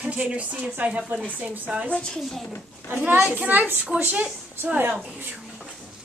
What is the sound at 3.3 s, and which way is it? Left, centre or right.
Speech, right.